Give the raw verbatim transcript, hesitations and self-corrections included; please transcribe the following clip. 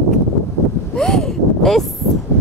This.